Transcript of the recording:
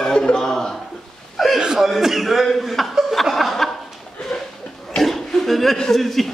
Ovo mala. Ali si.